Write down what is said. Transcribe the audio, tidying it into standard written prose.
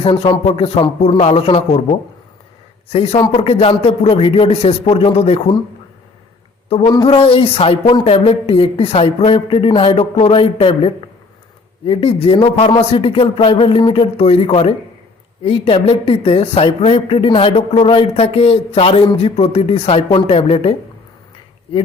সম্পর্কে সম্পূর্ণ আলোচনা করব। সেই সম্পর্কে জানতে পুরো ভিডিওটি শেষ পর্যন্ত দেখুন। তো বন্ধুরা, এই সাইপন ট্যাবলেটটি একটি সাইপ্রোহেপ্টিডিন hydrochloride tablet. এটি জেনো pharmaceutical private limited তৈরি করে। এই ট্যাবলেটটিতে সাইপ্রোহেপ্টিডিন হাইড্রোক্লোরাইড থাকে 4 mg প্রতিটি সাইপন ট্যাবলেটে।